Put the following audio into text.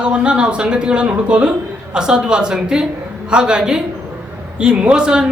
ನಾವು ಸಂಗತಿಗಳನ್ನು ಹುಡುಕೋದು ಅಸಾಧ್ಯವಾದ ಸಂಗತಿ. ಹಾಗಾಗಿ ಈ ಮೋಸ.